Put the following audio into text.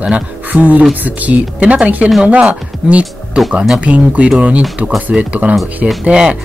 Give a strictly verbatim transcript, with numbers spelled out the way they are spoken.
かな。フード付き。で、中に着てるのが、ニットかな。ピンク色のニットかスウェットかなんか着てて、